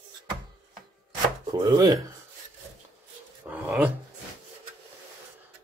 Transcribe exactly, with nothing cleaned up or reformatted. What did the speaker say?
Cool. Aha.